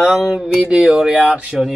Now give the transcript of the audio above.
Ang video reaction.